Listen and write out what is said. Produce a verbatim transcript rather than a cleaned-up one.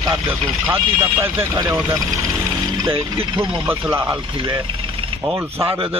कर दे तू खादी दा पैसे खड़े होंदे ते कित्थों मसला हल थीवे। हुण सारे दे।